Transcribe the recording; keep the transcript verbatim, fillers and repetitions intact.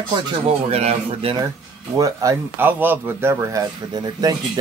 Not quite sure what we're gonna have for dinner. What I, I loved what Deborah had for dinner. Thank you,